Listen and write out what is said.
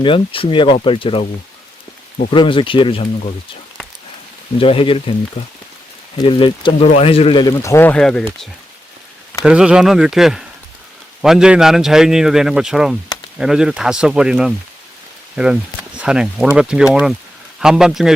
추미애가 헛발질하고 뭐 그러면서 기회를 잡는 거겠죠. 문제가 해결이 됩니까? 해결될 정도로 에너지를 내려면 더 해야 되겠지. 그래서 저는 이렇게 완전히 나는 자연인이 되는 것처럼 에너지를 다 써버리는 이런 산행. 오늘 같은 경우는 한밤중에.